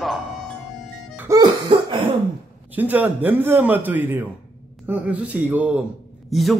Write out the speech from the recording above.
진짜 냄새만 맡도 이래요. 솔직히 이거 이 정도.